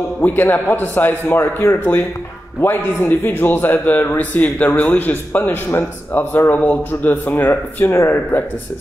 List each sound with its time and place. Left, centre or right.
0.2 s a man's voice: left
6.5 s a man's voice: left
7.8 s speech: left
8.1 s a man's voice: left